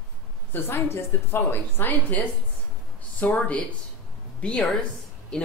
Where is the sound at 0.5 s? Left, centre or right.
Left.